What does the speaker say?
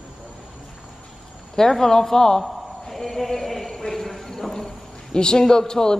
Careful, don't fall. Hey, wait, You shouldn't go totally.